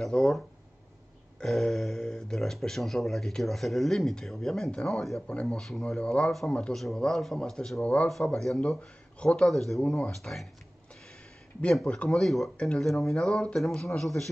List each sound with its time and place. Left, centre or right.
0.0 s speech: centre
1.4 s speech: centre
5.2 s a man's voice: centre
7.8 s a man's voice: centre
8.1 s a man's voice: centre
9.5 s speech: centre
9.8 s a man's voice: centre
10.1 s speech: centre
11.7 s a man's voice: centre